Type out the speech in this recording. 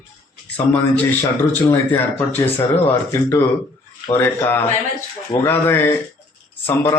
సంబంధించి షడ్రుచులను అయితే ఏర్పాటు చేశారు. వారు తింటూ వారి యొక్క ఉగాది సంబర.